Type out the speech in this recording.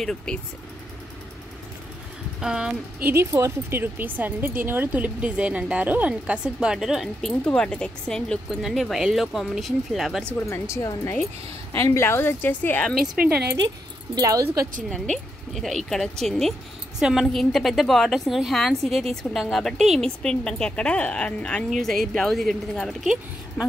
Rupees. ఇది 450 rupees అండి. దీన్ని కూడా తులిప్ డిజైన్ అంటారు. And కసక్ border and pink border excellent look ఉందండి. Yellow combination flowers కూడా మంచిగా ఉన్నాయి. అండ్ బ్లౌజ్ వచ్చేసి మిస్ప్రింట్ అనేది బ్లౌజ్కి వచ్చిందండి, ఇది ఇక్కడ వచ్చింది. సో మనకి ఇంత పెద్ద బార్డర్స్ హ్యాండ్స్ ఇదే తీసుకుంటాం కాబట్టి ఈ మిస్ప్రింట్ మనకి ఎక్కడ అన్యూజ్ అయ్యి బ్లౌజ్ ఇది ఉంటుంది కాబట్టి మనకి.